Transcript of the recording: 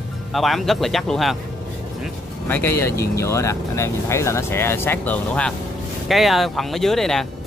Nó bám rất là chắc luôn ha. Mấy cái viền nhựa nè, anh em nhìn thấy là nó sẽ sát tường luôn ha. Cái phần ở dưới đây nè.